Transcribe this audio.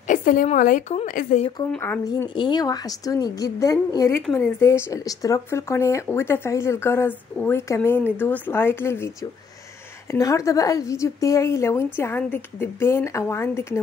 السلام عليكم، ازيكم عاملين إيه؟ وحشتوني جدا. يا ريت ما ننساش الاشتراك في القناة وتفعيل الجرس وكمان ندوس like للفيديو. النهارده بقى الفيديو بتاعي لو انت عندك دبان أو عندك.